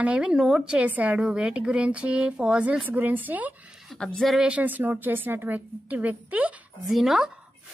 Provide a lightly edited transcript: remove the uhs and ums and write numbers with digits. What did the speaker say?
అనేవి నోట్ చేశాడు. వేటి గురించి? ఫాజిల్స్ గురించి అబ్జర్వేషన్స్ నోట్ చేసినటువంటి వ్యక్తి.